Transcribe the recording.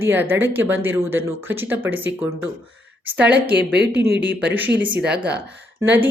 ನದಿಯ ದಡಕ್ಕೆ ಬಂದಿರುವುದನ್ನು ಖಚಿತಪಡಿಸಿಕೊಂಡು ಸ್ಥಳಕ್ಕೆ ಭೇಟಿ ನೀಡಿ ಪರಿಶೀಲಿಸಿದಾಗ ನದಿ.